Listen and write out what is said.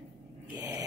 Yeah.